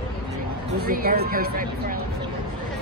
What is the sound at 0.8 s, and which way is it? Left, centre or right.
Speech, right.